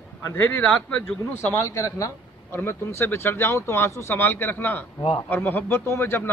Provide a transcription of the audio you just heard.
अंधेरी रात में जुगनू संभाल के रखना, और मैं तुमसे बिछड़ जाऊं तो आंसू संभाल के रखना, और मोहब्बतों में जब।